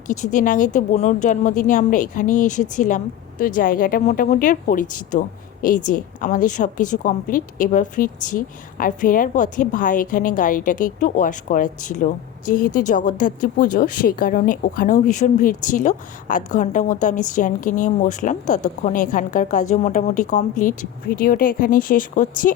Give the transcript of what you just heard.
কিছুদিন আগে তো বোনুর জন্মদিনে আমরা এখানেই এসেছিলাম, তো জায়গাটা মোটামুটি আর পরিচিত। এই যে আমাদের সব কিছু কমপ্লিট, এবার ফিরছি। আর ফেরার পথে ভাই এখানে গাড়িটাকে একটু ওয়াশ করাচ্ছিল। যেহেতু জগদ্ধাত্রী পুজো, সেই কারণে ওখানেও ভীষণ ভিড় ছিল। আধ ঘন্টা মতো আমি শ্রেয়ানকে নিয়ে বসলাম, ততক্ষণে এখানকার কাজও মোটামুটি কমপ্লিট। ভিডিওটা এখানেই শেষ করছি।